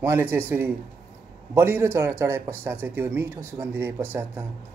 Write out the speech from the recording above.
उहाँले चाहिँ यसरी बलिरो चढाए पश्चात चाहिँ त्यो मिठो सुगन्धि पश्चात।